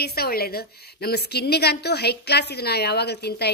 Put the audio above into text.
ಸಹ ಒಳ್ಳೆಯದು, ನಮ್ಮ ಸ್ಕಿನ್ನಿಗಂತೂ ಹೈ ಕ್ಲಾಸ್ ಇದು. ನಾವು ಯಾವಾಗಲೂ ತಿಂತಾ.